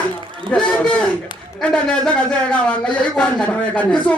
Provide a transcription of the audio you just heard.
Enda nesa kasee ka wa Ngai aikwathima. Nĩweka nesa.